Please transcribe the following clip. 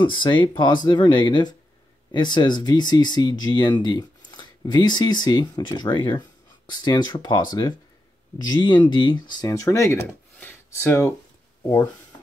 Say positive or negative. It says VCC GND. VCC, which is right here, stands for positive. GND stands for negative. So, or